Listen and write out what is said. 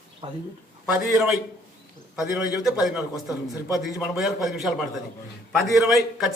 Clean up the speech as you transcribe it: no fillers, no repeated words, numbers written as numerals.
10:20, 10:20 చెబితే 10:30కు వస్తారు. సరిపోతుంది. నుంచి మనం పోయాలి, 10 నిమిషాలు పడుతుంది. 10:20.